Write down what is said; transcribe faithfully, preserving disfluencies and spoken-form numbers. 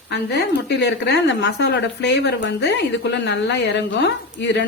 அந்த முட்டையில இருக்கிற அந்த மசாலோட ஃபிளேவர் வந்து இதுக்குள்ள நல்லா இறங்கும். இது.